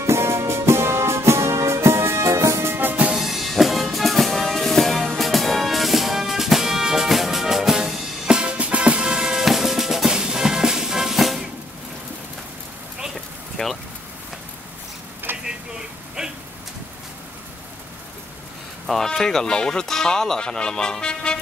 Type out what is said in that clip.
停了。啊，这个楼是塌了，看着了吗？